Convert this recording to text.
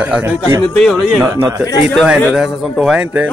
Casi mi tío le llega. No, y tu gente, esas son tu gente.